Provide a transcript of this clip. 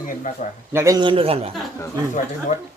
เงินมากกว่า อยากได้เงินด้วยท่านวะ สวยไปหมด